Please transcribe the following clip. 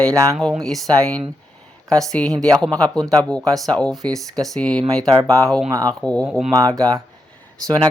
Kailangan kong i-sign kasi hindi ako makapunta bukas sa office kasi may trabaho nga ako umaga. So,